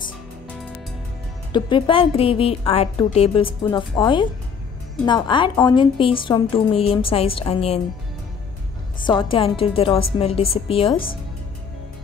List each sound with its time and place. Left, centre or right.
1.5 s a woman's voice: centre
9.0 s a woman's voice: centre